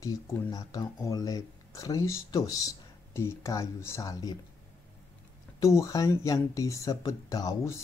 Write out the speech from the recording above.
Digunakan oleh Kristus di kayu salib. Tuhan yang disebut Daus.